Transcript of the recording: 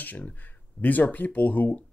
These are people who